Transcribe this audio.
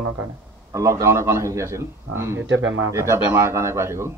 কাৰণে। লকডাউনৰ কাৰণে হেৰি আছিল। এতিয়া বেমাৰ। এতিয়া বেমাৰৰ কাৰণে আহি গ'ল।